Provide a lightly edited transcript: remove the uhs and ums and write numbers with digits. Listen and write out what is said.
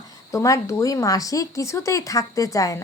তোমার দুই মাসি কিছুতেই থাকতে চায় না।